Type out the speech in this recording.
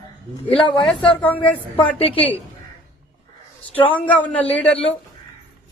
ఇలా వైఎస్ఆర్ కాంగ్రెస్ పార్టీకి స్ట్రాంగ్ గా ఉన్న లీడర్లు.